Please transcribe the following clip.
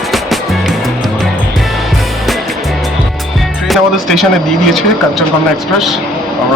Train আমাদের স্টেশনে দিয়ে দিয়েছে, কাঞ্চনকন্যা এক্সপ্রেস। আমরা